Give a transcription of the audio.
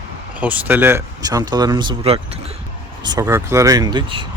Hostele çantalarımızı bıraktık. Sokaklara indik.